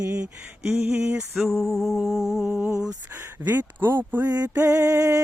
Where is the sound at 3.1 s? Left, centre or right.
Right.